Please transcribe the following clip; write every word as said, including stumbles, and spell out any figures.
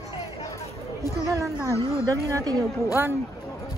Dito na lang tayo. Dalhin natin yung upuan.